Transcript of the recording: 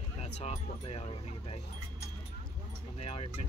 That's half what they are on eBay. And they are in mint.